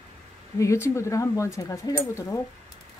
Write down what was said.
그래서 이 친구들을 한번 제가 살려보도록.